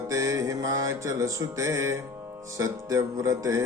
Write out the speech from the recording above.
ते हिमाचलसुते सत्यव्रते.